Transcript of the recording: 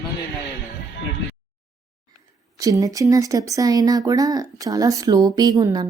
చిన్న చిన్న స్టెప్స్ అయినా కూడా చాలా స్లోపీగా ఉందన్నమాట.